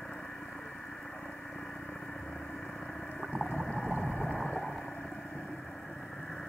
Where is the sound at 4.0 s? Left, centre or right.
Left.